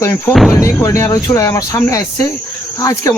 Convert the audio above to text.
আমি ফোন করিনি, আর ওই ছোড়াই আমার সামনে আসছে আজকে।